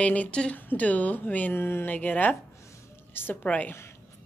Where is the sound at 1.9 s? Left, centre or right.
Left.